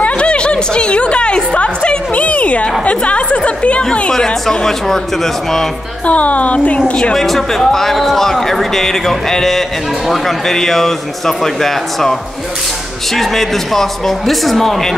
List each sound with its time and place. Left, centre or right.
0.0 s music: left
2.8 s speech: left
4.1 s speech: centre
6.0 s speech: left
7.2 s speech: centre